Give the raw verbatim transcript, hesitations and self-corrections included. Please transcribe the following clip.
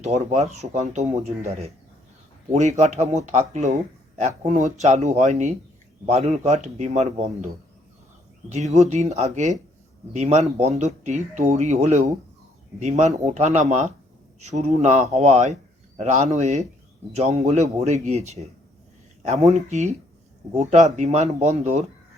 দরবার সুকান্ত মজুমদারের। পরিকাঠামো থাকলেও এখনও চালু হয়নি বালুরঘাট বিমানবন্দর। দীর্ঘদিন আগে বিমানবন্দরটি তৈরি হলেও বিমান ওঠানামা শুরু না হওয়ায় রানওয়ে জঙ্গলে ভরে গিয়েছে। এমনকি গোটা বিমানবন্দর।